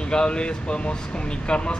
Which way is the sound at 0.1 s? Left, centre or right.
Left.